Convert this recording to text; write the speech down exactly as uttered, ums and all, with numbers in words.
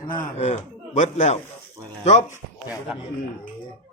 เออเบิดแล้ว จบ อืม